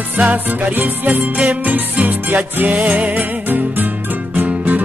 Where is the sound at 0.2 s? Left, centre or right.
Right.